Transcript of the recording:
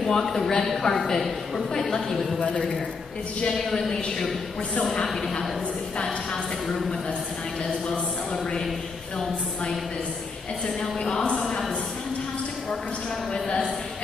Walk the red carpet. We're quite lucky with the weather here. It's genuinely true. We're so happy to have this fantastic room with us tonight as well, celebrating films like this. And so now we also have this fantastic orchestra with us.